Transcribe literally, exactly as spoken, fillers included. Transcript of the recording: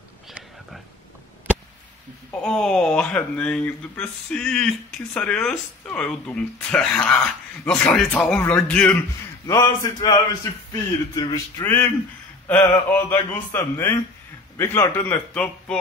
Åh, Henning, du ble syk. Seriøst? Det var jo dumt. Nå skal vi ta om vloggen! Nå sitter vi her med tjuefire timers stream, eh, og det er god stemning. Vi klarte nettopp å